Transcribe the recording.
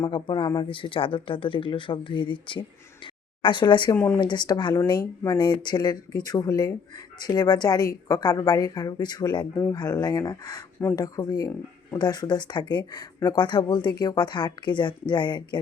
কাপড়, আমার কিছু চাদর টাদর এগুলো সব ধুয়ে দিচ্ছি। আসলে আজকে মন মেজাজটা ভালো নেই, মানে ছেলের কিছু হলে, ছেলে বা যারই কারোর বাড়ির কারোর কিছু হলে একদমই ভালো লাগে না, মনটা খুবই উদাস উদাস থাকে, মানে কথা বলতে গিয়েও কথা আটকে যায় আর কি।